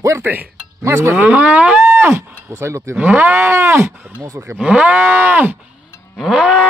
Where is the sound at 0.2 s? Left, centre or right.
Right.